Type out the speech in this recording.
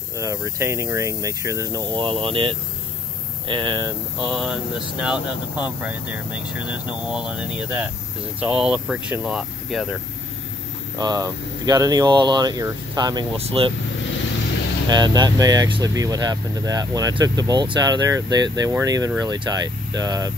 Retaining ring, make sure there's no oil on it. And on the snout of the pump right there, make sure there's no oil on any of that, because it's all a friction lock together. If you got any oil on it, your timing will slip. And that may actually be what happened to that. When I took the bolts out of there, they weren't even really tight.